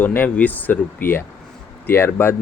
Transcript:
20 રૂપિયા. ત્યારબાદ.